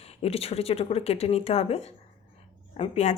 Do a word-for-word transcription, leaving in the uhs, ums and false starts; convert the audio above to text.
একটু ছোটো ছোটো করে কেটে নিতে হবে। আমি পেঁয়াজ।